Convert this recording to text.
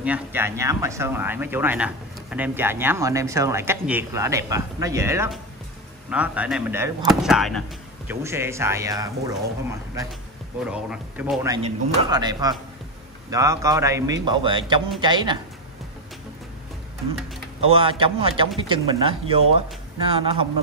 Nha, chà nhám mà sơn lại mấy chỗ này nè, anh em chà nhám mà anh em sơn lại cách nhiệt là đẹp à, nó dễ lắm. Đó, tại này mình để cũng không xài nè, chủ xe xài bô độ không à. Đây bô độ nè, cái bô này nhìn cũng rất là đẹp ha. Đó, có đây miếng bảo vệ chống cháy nè. Chống cái chân mình á vô á, nó không.